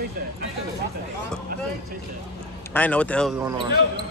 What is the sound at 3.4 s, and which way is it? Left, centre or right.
Speech, centre.